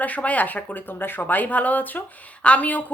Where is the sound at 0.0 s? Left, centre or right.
Left.